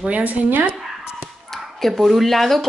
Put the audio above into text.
Voy a enseñar que por un lado,